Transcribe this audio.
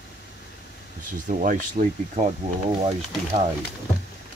This is the way sleepy cod will always behave.